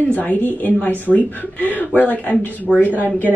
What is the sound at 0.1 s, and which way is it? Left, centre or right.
Speech, left.